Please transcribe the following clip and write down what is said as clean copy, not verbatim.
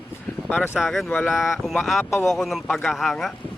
Para sa akin, wala, umaapaw ako ng paghahanga.